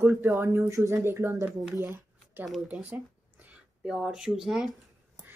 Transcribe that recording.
बिल्कुल pure new shoes हैं, देख लो अंदर वो भी है, क्या बोलते हैं इसे, प्योर शूज़ हैं।